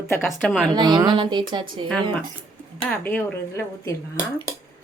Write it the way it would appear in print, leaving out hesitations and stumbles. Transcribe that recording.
ஊற்ற கஷ்டமாக இருக்கும். எண்ணெய்லாம் தேய்ச்சாச்சு. ஆமாம், இப்போ அப்படியே ஒரு இதில் ஊற்றிடலாம்.